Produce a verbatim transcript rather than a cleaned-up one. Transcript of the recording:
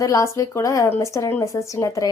Last week கூட mister and Mrs சின்னத்திரை.